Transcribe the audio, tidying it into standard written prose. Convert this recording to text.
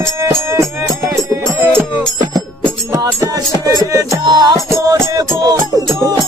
কোন দেশে যাব রে বন্ধু।